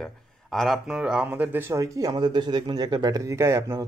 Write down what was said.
আর আপনার আমাদের দেশে হয় কি, আমাদের দেশে দেখবেন যে একটা ব্যাটারির গায়ে আপনার।